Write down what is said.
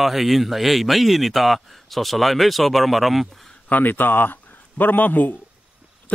Hei in hnaih hei mai hi ni ta, saw saw lai mai saw Burma ram a ni ta a, Burma hmuh.